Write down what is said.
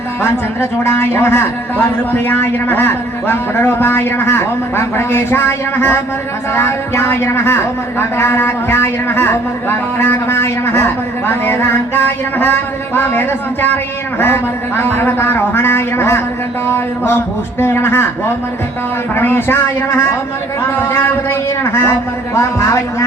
ఓం చంద్రచూడాయ నమః. ఓం అనుప్రియాయ నమః. ఓం గుణరూపాయ నమః. ఓం గుణకేశాయ నమః. ఓం సదాప్యాయ నమః. ఓం విరారాధ్యాయ నమః. ఓం వక్రాగమాయ నమః. ఓం వేదాంగాయ నమః. ఓం వేద సంచారయ నమః. ఓం పర్వతారోహణాయ నమః. ఓం పూష్ణే నమః. పరమేశాయ నమః. ఓం ప్రజాపతయే నమః. ఓం భావజ్ఞ.